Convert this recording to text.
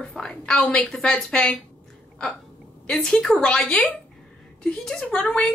Fine. I'll make the feds pay. Is he crying? Did he just run away?